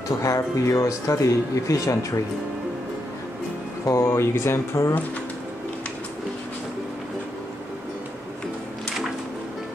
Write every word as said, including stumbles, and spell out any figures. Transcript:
To help your study efficiently. For example,